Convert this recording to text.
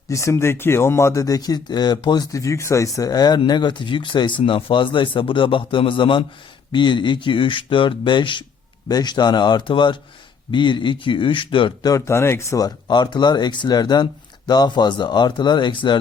Cisimdeki, o maddedeki pozitif yük sayısı eğer negatif yük sayısından fazlaysa, burada baktığımız zaman 1, 2, 3, 4, 5, 5 tane artı var. 1, 2, 3, 4, 4 tane eksi var. Artılar eksilerden daha fazla. Artılar eksilerden.